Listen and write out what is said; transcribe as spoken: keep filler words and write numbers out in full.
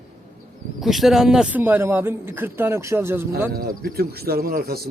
Kuşları anlatsın Bayram abim. Bir kırk tane kuş alacağız buradan. Aynen abi. Bütün kuşlarımın arkasında.